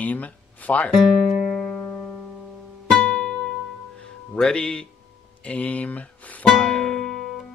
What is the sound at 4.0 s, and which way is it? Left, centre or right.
Music, centre.